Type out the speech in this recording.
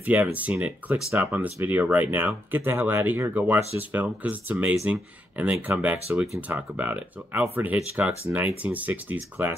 If you haven't seen it, click stop on this video right now. Get the hell out of here, go watch this film because it's amazing, and then come back so we can talk about it. So Alfred Hitchcock's 1960s classic.